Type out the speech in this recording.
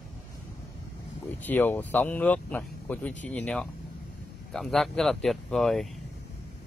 Buổi chiều sóng nước này, cô chú anh chị nhìn thấy không? Cảm giác rất là tuyệt vời.